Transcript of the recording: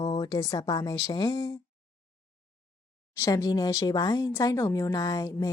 ကိုတင်ဆက်ပါမယ်ရှင်။ရှမ်းပြည်နယ်အရှေ့ပိုင်းကျိုင်းတုံမြို့၌မေ